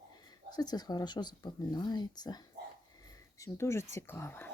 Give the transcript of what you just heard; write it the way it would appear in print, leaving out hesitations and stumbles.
Все це хорошо запоминається. В общем, дуже цікаво.